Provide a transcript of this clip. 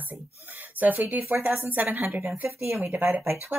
So if we do 4,750 and we divide it by 12,